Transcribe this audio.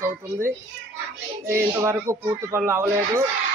అవుతుంది. ఇంతవరకు పూర్తి పనులు అవ్వలేదు.